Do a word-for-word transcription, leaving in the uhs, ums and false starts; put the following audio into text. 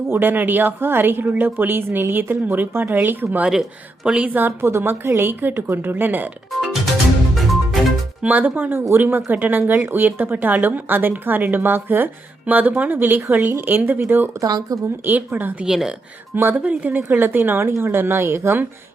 உடனடியாக அருகிலுள்ள போலீஸ் நிலையத்தில் முறைப்பாடு அளிக்குமாறு போலீசார் பொதுமக்களை கேட்டுக் கொண்டுள்ளனர். மதுபான உரிம கட்டணங்கள் உயர்த்தப்பட்டாலும் அதன் காரணமாக மதுபான விலைகளில் எந்தவித தாக்கமும் ஏற்படாது என மதுவரி திணைக்களத்தின் ஆணையாளர் நாயகம்.